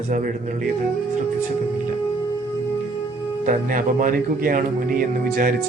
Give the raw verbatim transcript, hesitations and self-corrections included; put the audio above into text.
രാജാവ് എഴുന്നള്ളിയത് ശ്രദ്ധിച്ചതുമില്ല. തന്നെ അപമാനിക്കുകയാണ് മുനി എന്ന് വിചാരിച്ച്.